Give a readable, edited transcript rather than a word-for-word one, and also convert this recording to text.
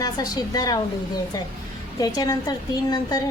असा सिद्धा राऊंड येऊ द्यायचा आहे. त्याच्यानंतर 3 नंतर.